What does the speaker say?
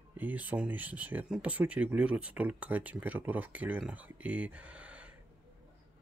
И солнечный свет. Ну, по сути, регулируется только температура в кельвинах. И